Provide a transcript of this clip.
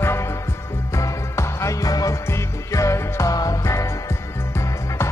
And you must pick your choice.